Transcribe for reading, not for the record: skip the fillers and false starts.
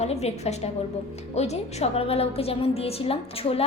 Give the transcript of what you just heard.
ব্রেকফাস্টটা করব। ওই যে সকালবেলা ওকে যেমন দিয়েছিলাম ছোলা।